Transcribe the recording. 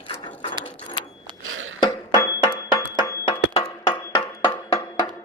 (no speech)